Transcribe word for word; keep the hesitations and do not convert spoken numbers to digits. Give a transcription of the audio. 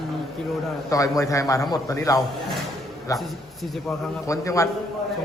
กิโลได้ ต่อยมวยไทยมาทั้งหมดตอนนี้เราหลัก สี่สิบกว่าครั้งครับ คนจังหวัด สง